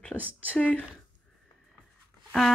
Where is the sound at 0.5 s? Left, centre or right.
Left.